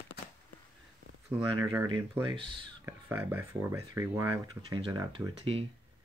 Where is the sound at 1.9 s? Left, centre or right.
Centre.